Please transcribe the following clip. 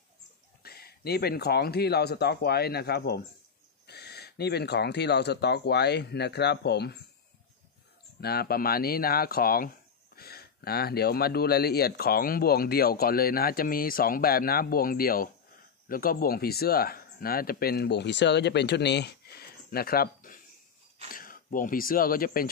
นี่เป็นของที่เราสต็อกไว้นะครับผม นี่เป็นของที่เราสต็อกไว้นะครับผม นะประมาณนี้นะฮะของ นะเดี๋ยวมาดูรายละเอียดของบ่วงเดี่ยวก่อนเลยนะจะมี2แบบนะบ่วงเดี่ยว แล้วก็บ่วงผีเสื้อนะจะเป็นบ่วงผีเสื้อก็จะเป็นชุดนี้ นะครับ บ่วงผีเสื้อก็จะเป็น